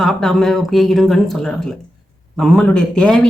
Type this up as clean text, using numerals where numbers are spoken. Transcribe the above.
சாப்பிடாம அப்படியே இருங்கன்னு சொல்ல வரல. நம்மளுடைய தேவை.